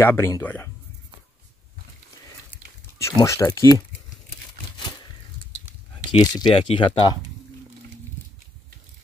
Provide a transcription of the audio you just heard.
Abrindo, olha. Deixa eu mostrar aqui. Aqui esse pé aqui já tá.